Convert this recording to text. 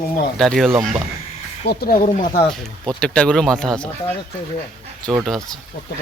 লম্বা। দাড়িও লম্বা। প্রত্যেকটা গরু মাথা আছে। প্রত্যেকটা গরুর মাথা আছে। মাথা আছে, চোট আছে। চোট আছে। প্রত্যেকটা।